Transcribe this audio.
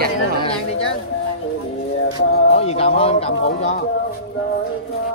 Đi chứ. Có gì cầm không, em cầm phụ cho.